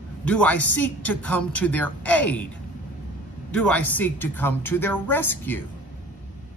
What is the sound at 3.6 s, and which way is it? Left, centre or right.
Speech, centre.